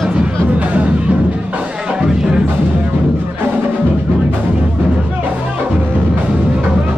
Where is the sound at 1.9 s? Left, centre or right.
Centre.